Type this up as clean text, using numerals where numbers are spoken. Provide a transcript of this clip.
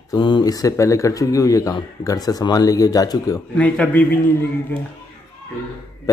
तुम इससे पहले कर चुकी हो ये काम? घर से सामान लेके जा चुके हो? नहीं, कभी भी नहीं लेके गया।